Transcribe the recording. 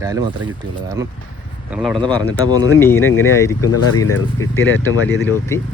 മാത്രമേ കിട്ടിയുള്ളൂ. കാരണം നമ്മൾ അവിടെ നിന്ന് പറഞ്ഞിട്ടാണ് പോകുന്നത് മീൻ എങ്ങനെയായിരിക്കും എന്നുള്ള അറിയില്ലായിരുന്നു. കിട്ടിയാൽ ഏറ്റവും വലിയ തിലോപ്പി.